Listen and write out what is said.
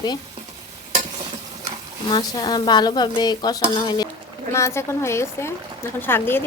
মাছ ভালোভাবে কষানো হলে মাছ এখন হয়ে গেছে। এখন শাক দিয়ে।